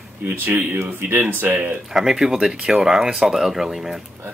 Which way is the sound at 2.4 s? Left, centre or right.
Right.